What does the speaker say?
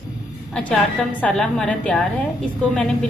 अचार का मसाला हमारा तैयार है। इसको मैंने।